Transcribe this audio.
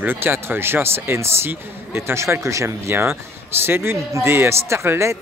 Le 4, Joss NC, est un cheval que j'aime bien. C'est l'une des starlets.